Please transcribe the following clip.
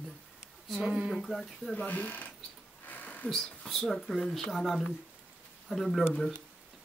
So it look like everybody is circulation of the blood.